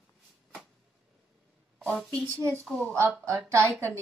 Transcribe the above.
और पीछे इसको आप टाई करने।